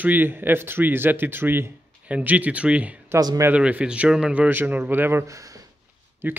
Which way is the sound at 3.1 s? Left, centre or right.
Right.